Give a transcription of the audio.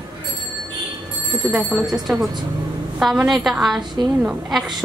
একটু দেখানোর চেষ্টা করছি। তার মানে এটা 80, 90, 100।